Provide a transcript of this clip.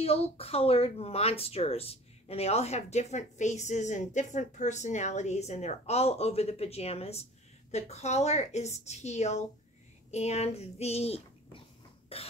Teal colored monsters, and they all have different faces and different personalities, and they're all over the pajamas. The collar is teal, and the